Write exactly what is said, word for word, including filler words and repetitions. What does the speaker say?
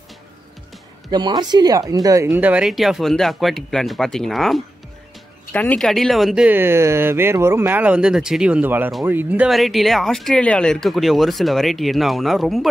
இந்த மார்சிலியா இந்த இந்த வெரைட்டி ஆஃப் வந்து அக்வாட்டிக் பிளான்ட் பார்த்தீங்கன்னா தண்ணிக்கு அடியில் வந்து வேர் வரும், மேலே வந்து இந்த செடி வந்து வளரும். இந்த வெரைட்டிலே ஆஸ்திரேலியாவில் இருக்கக்கூடிய ஒரு சில வெரைட்டி என்ன ஆகும்னா ரொம்ப